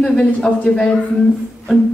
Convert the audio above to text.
Will ich auf dir wälzen und.